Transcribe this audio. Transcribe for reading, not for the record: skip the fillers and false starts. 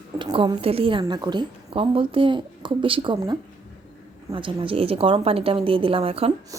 একটু কম তেলেই রান্না করি, কম বলতে খুব বেশি কম না, মাঝামাঝি। এই যে গরম পানিটা আমি দিয়ে দিলাম এখন।